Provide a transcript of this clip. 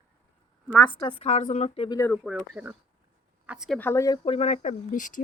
মাছ টাছ খাওয়ার জন্য টেবিলের উপরে ওঠে না। আজকে ভালোই এক পরিমাণ একটা বৃষ্টি।